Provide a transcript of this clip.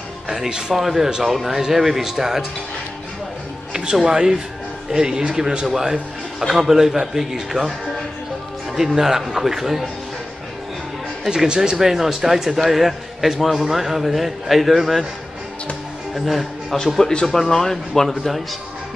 And he's 5 years old now. He's here with his dad. Give us a wave. Here he is giving us a wave. I can't believe how big he's got. I didn't know that happened quickly. As you can see, it's a very nice day today, yeah. There's my other mate over there. How you doing, man? And I shall put this up online one of the days.